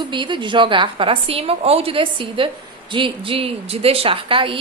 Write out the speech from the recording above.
Subida, de jogar para cima, ou de descida, de deixar cair.